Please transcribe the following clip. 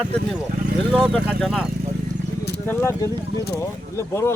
ಮಾಡ್ತೀರಿ ನೀವು? ಎಲ್ಲಿ ಹೋಗ್ಬೇಕಾ ಜನ? ಇಷ್ಟೆಲ್ಲ ಗಲೀಜು ನೀರು ಇಲ್ಲಿ ಬರುವ.